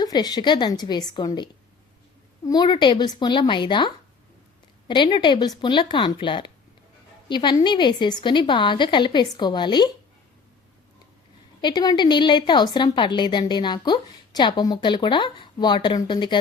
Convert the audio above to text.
ఫ్రెష్గా దంచి వేసుకోండి. 3 టేబుల్ స్పూన్ల మైదా, 2 టేబుల్ స్పూన్ల కార్న్ఫ్లవర్, ఇవన్నీ వేసేసుకొని బాగా కలిపేసుకోవాలి. ఎటువంటి నీళ్ళైతే అవసరం పడలేదండి నాకు. చేప ముక్కలు కూడా వాటర్ ఉంటుంది కదా.